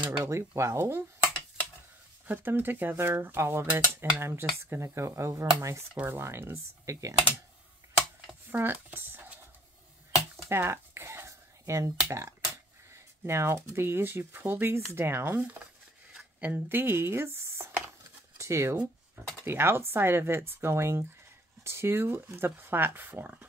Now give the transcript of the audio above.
Really well. Put them together, all of it, and I'm just going to go over my score lines again. Front, back, and back. Now these, you pull these down, and these two, the outside of it's going to the platform.